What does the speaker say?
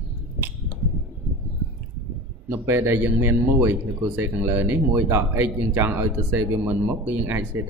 នៅពេលដែលយើងមាន1លោកគ្រូសេខាងលើនេះ1ដក x យើងចង់ឲ្យទៅសេវាមុនមុខគឺយើងអាចសេ។